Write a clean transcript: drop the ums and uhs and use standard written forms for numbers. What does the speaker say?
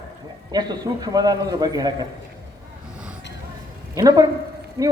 ಎಷ್ಟು ಸೂಕ್ಷ್ಮದ ಅನ್ನೋದ್ರ ಬಗ್ಗೆ ಹೇಳಕ್ಕೆ. ಇನ್ನೊಬ್ಬರು. ನೀವು.